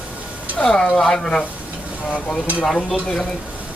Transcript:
আসবে না, কত সুন্দর আনন্দ হতো এখানে।